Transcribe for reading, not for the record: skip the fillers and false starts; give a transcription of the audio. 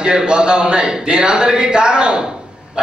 పోతా ఉన్నాయి. దీని అందరికీ కారణం.